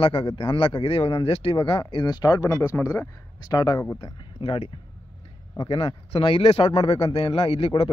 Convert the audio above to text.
Unlock ಆಗುತ್ತೆ. Unlock ಆಗಿದೆ. ಇವಾಗ ನಾನು ಜಸ್ಟ್ ಇವಾಗ ಇದನ್ನು start button press ಮಾಡಿದ್ರೆ ಸ್ಟಾರ್ಟ್ ಆಗೋಗುತ್ತೆ ಗಾಡಿ, ಓಕೆನಾ? ಸೊ ನಾನು ಇಲ್ಲೇ ಸ್ಟಾರ್ಟ್ ಮಾಡಬೇಕಂತ ಏನಿಲ್ಲ, ಇಲ್ಲಿ ಕೂಡ.